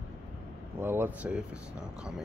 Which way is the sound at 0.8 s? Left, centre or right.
Centre.